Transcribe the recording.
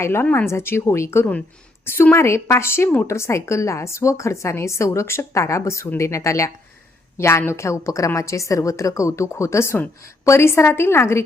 Nylon मांजाची Holi करून सुमारे 500 मोटरसायकलला स्वखर्चाने संरक्षक तारा बसवून देण्यात आल्या. या अनोख्या उपक्रमाचे सर्वत्र कौतुक होत असून परिसरातील नागरिक.